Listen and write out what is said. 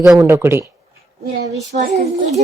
ఉండకుడి. మీరు అవిశ్వాసంతో.